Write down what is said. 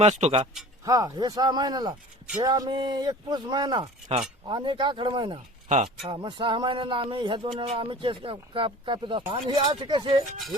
असतो का? हा, हे 6 महिन्याला, हे आम्ही एक पोच महिना आणि एक आखड महिना. हा, मग 6 महिन्यांना आम्ही ह्या दोन वेळा आम्ही केस कापित असतो. आणि हे असे कसे?